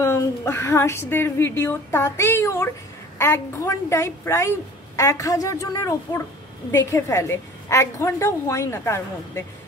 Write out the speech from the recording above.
হাঁসদের ভিডিও, তাতেই ওর 1 ঘন্টায় প্রায় 1000 জনের ওপর দেখে ফেলে, 1 ঘন্টাও হয় না তার মধ্যে।